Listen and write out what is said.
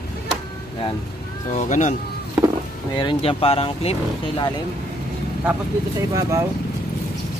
Yan. So, ganun. Meron dyan parang clip sa ilalim. Tapos dito sa ibabaw,